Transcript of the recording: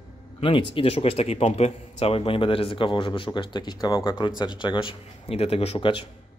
No nic, idę szukać takiej pompy całej, bo nie będę ryzykował, żeby szukać tu jakiś kawałka króćca czy czegoś. Idę tego szukać.